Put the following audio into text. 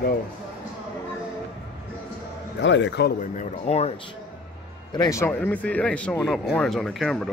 Though. I like that colorway, man, with the orange. It ain't showing. Let me see. It ain't showing up orange on the camera though.